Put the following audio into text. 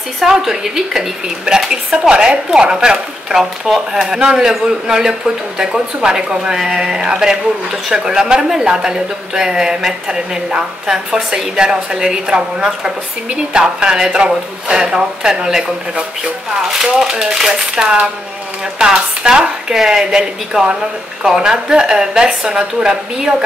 Saturi, ricca di fibre, il sapore è buono, però purtroppo non le ho potute consumare come avrei voluto, cioè con la marmellata le ho dovute mettere nel latte. Forse gli darò, se le ritrovo, un'altra possibilità, appena le trovo tutte rotte non le comprerò più. Ho provato questa pasta che è di Conad, verso natura bio.